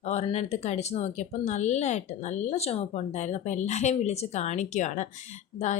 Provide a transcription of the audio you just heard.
ഒരെണ്ണമെടുത്ത് കടിച്ച് നോക്കിയപ്പോൾ നല്ലതായിട്ട് നല്ല ചുമപ്പുണ്ടായിരുന്നു. അപ്പോൾ എല്ലാവരെയും വിളിച്ച് കാണിക്കുവാണ്. ദാ.